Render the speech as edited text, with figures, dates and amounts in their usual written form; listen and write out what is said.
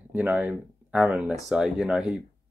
You know, Aaron, let's say, you know, he